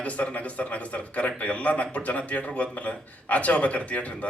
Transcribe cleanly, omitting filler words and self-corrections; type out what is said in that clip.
ನಗಿಸ್ತಾರೆ, ನಗಿಸ್ತಾರೆ, ನಗಿಸ್ತಾರೆ. Correct. ಎಲ್ಲ ನಗ್ಬಿಟ್ಟು ಜನ ಥಿಯೇಟ್ರಿಗೆ ಹೋದ್ಮೇಲೆ ಆಚೆ ಹೋಗ್ಬೇಕಾರೆ ಥಿಯೇಟ್ರಿಂದ.